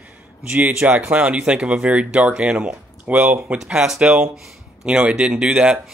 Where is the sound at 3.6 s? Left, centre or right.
Centre.